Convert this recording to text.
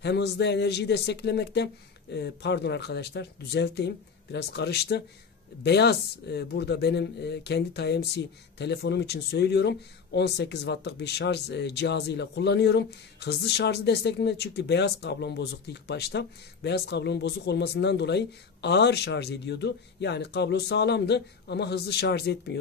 Hem hızlı enerjiyi desteklemekte. Pardon arkadaşlar, düzelteyim. Biraz karıştı. Beyaz burada benim kendi Type-C telefonum için söylüyorum. 18 wattlık bir şarj cihazıyla kullanıyorum. Hızlı şarjı desteklemekte çünkü beyaz kablom bozuktu ilk başta. Beyaz kablom bozuk olmasından dolayı ağır şarj ediyordu. Yani kablo sağlamdı ama hızlı şarj etmiyordu.